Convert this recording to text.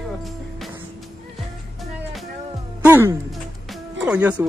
¡Pum! Coño su.